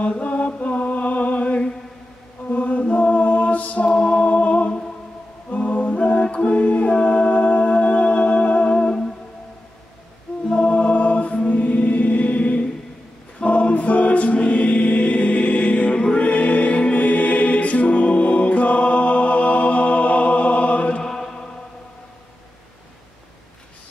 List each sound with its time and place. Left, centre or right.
0.1 s mantra: left
5.5 s a capella: left
10.5 s choir: left
21.0 s chant: centre